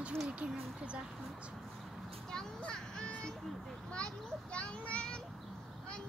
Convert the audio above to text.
Really can run.